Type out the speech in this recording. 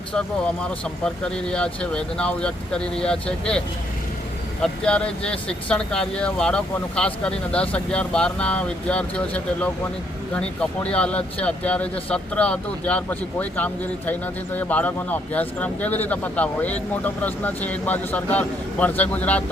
શિક્ષકો અમારો સંપર્ક કરી રહ્યા છે, વેદનાઓ વ્યક્ત કરી રહ્યા છે કે અત્યારે જે શિક્ષણ કાર્ય બાળકોનું, ખાસ કરીને 10, 11, 12ના વિદ્યાર્થીઓ છે, તે લોકોની ઘણી કફોડી હાલત છે. અત્યારે જે સત્ર હતું ત્યાર પછી કોઈ કામગીરી થઈ નથી, તો એ બાળકોનો અભ્યાસક્રમ કેવી રીતે પતાવવો એ એક મોટો પ્રશ્ન છે. એક બાજુ સરકાર ભણશે ગુજરાત.